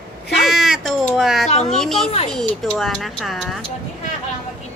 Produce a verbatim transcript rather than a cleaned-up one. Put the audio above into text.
ห้าตัว ตรงนี้มีสี่ตัวนะคะ ตัวที่ห้ากำลังมากิน